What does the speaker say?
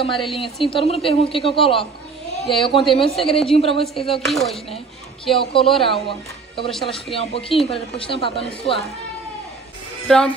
Amarelinha assim, todo mundo pergunta o que que eu coloco. E aí eu contei meu segredinho pra vocês aqui hoje, né? Que é o coloral, ó. Eu vou deixar ela esfriar um pouquinho pra depois tampar, pra não suar. Pronto.